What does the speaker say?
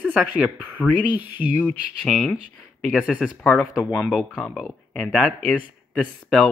This is actually a pretty huge change because this is part of the Wombo combo, and that is the Spell.